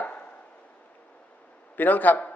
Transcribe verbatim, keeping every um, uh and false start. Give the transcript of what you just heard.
พี่น้องครับ